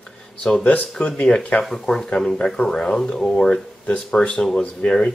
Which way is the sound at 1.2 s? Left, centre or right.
Left.